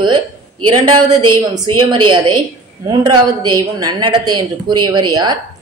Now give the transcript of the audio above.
இரண்டாவது தெய்வம் சுயமரியாதை, மூன்றாவது தெய்வம் நன்னடத்தை என்று கூறியவர் யார்?